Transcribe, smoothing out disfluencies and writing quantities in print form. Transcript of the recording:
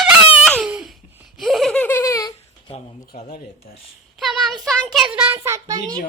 Tamam, bu kadar yeter. Tamam, son kez ben saklanayım. Video.